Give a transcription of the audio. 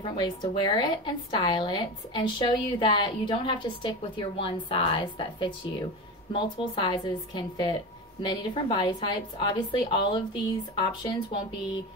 Different ways to wear it and style it and show you that you don't have to stick with your one size that fits you. Multiple sizes can fit many different body types. Obviously, all of these options won't be